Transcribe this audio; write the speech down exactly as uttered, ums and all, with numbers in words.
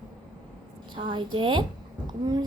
자, 이제 검.